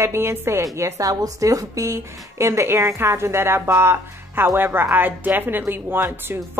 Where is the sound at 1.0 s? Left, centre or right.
Right.